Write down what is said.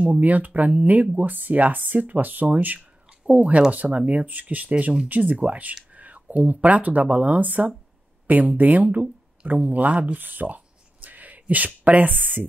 Momento para negociar situações ou relacionamentos que estejam desiguais, com um prato da balança pendendo para um lado só. Expresse.